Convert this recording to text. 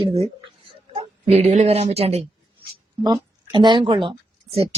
വീഡിയോയിൽ വരാൻ പറ്റാണ്ടേ. അപ്പം എന്തായാലും കൊള്ളാം, സെറ്റ്.